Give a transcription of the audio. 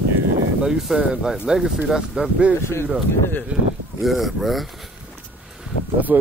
I know you saying like legacy, that's big for you though. Yeah, bro. That's what.